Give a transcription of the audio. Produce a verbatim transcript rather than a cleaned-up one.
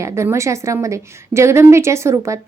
धर्मशास्त्रामध्ये जगदंबेच्या स्वरूपात.